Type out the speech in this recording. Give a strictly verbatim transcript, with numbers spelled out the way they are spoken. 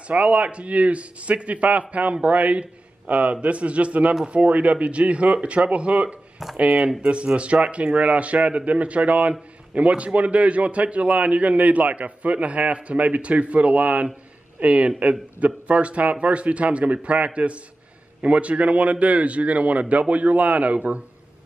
So I like to use sixty-five pound braid. Uh, this is just the number four E W G hook, treble hook, and this is a Strike King Red Eye Shad to demonstrate on. And what you wanna do is you wanna take your line, you're gonna need like a foot and a half to maybe two foot of line. And the first time, first few times is gonna be practice. And what you're gonna wanna do is you're gonna wanna double your line over.